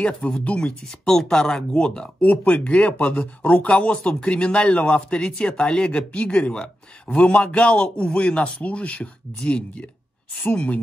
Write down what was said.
Вы вдумайтесь, 1,5 года ОПГ под руководством криминального авторитета Олега Пигарева вымогала у военнослужащих деньги. Суммы